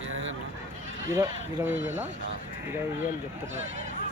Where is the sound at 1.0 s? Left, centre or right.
Centre.